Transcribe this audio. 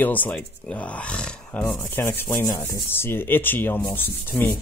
Feels like, I can't explain that. It's itchy almost to me.